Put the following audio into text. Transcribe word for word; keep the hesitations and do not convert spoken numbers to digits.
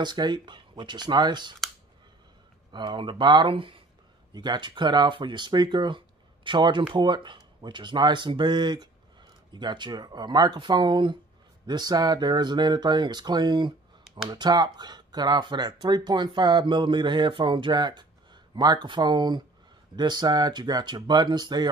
Landscape, which is nice. Uh, on the bottom, you got your cutout for your speaker, charging port, which is nice and big. You got your uh, microphone. This side, there isn't anything, it's clean. On the top, cut out for that three point five millimeter headphone jack, microphone. This side, you got your buttons. They